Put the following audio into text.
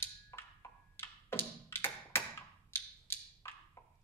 (no speech)